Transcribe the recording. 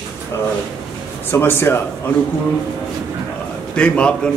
समस्या अनुकूल त्यही मापदण्ड।